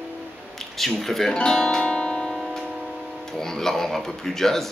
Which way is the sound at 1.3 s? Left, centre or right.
Centre.